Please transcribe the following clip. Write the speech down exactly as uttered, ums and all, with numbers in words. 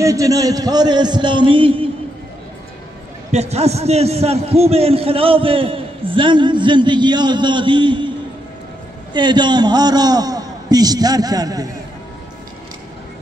جنایتکار اسلامی به قصد سرکوب انقلاب زن زندگی آزادی اعدام ها را بیشتر کرده.